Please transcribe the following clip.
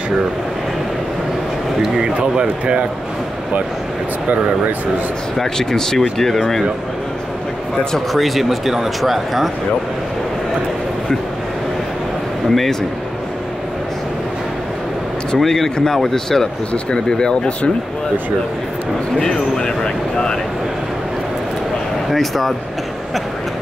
Sure. You can tell by the tag, but it's better that racers You actually can see what gear they're in. Yep. That's how crazy it must get on the track, huh? Yep. Amazing. So when are you going to come out with this setup? Is this going to be available soon? This year. New whenever I got it. Thanks, Todd.